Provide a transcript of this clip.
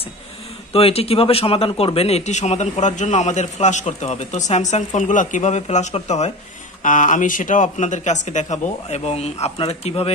তো এটি কিভাবে সমাধান করবেন? এটি সমাধান করার জন্য আমাদের ফ্ল্যাশ করতে হবে। তো স্যামসাং ফোনগুলো কিভাবে ফ্ল্যাশ করতে হয় আমি সেটাও আপনাদেরকে আজকে দেখাবো, এবং আপনারা কিভাবে।